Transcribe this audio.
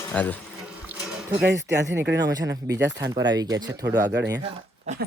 આજે તો ગાઈસ, ત્યાંથી નીકળીને અમે છે ને બીજા સ્થાન પર આવી ગયા છે, થોડું આગળ અહીંયા.